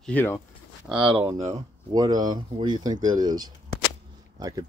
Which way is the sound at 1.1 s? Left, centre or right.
Right.